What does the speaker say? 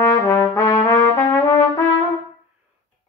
(no speech)